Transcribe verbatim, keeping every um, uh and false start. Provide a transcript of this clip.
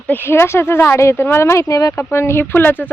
तर हे कशाचं झाड आहे तर मला माहीत नाही बरं का, पण हे फुलाचंच.